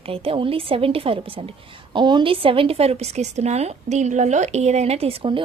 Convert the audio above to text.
అయితే only 75 rupees అండి. Only 75 రూపీస్కి ఇస్తున్నాను. దీంట్లో ఏదైనా తీసుకోండి.